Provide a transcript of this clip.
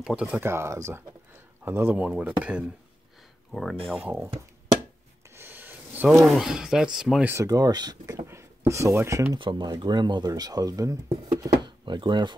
Portacigars. Another one with a pin or a nail hole. So that's my cigar selection from my grandmother's husband. My